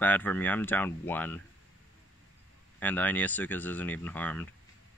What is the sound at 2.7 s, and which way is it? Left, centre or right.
Speech, centre.